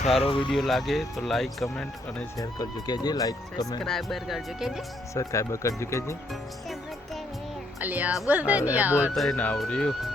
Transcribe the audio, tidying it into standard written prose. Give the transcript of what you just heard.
સારો વિડીયો લાગે તો લાઈક, કમેન્ટ અને શેર કરજો. કેજે like, comment. Subscriber કરજો કેજે. સબસ્ક્રાઈબર કરજો કેજે. અલિયા, બોલતા નહીં. બોલતા ના આવડ્યું.